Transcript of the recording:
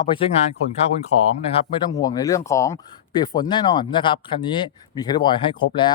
เอาไปใช้งานขนข้าวขนของนะครับ ไม่ต้องห่วงในเรื่องของเปียกฝนแน่นอนนะครับคันนี้มีคาร์บอยให้ครบแล้ว